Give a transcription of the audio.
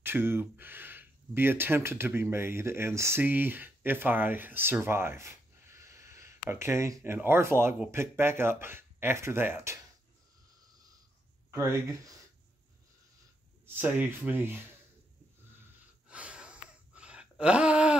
To be attempted to be made and see if I survive. Okay, and our vlog will pick back up after that. Greg, save me. Ah!